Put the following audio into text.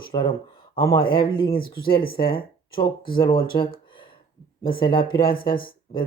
Ama evliliğiniz güzel ise çok güzel olacak. Mesela Prenses ve